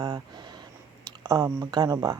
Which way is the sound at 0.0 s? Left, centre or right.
Centre.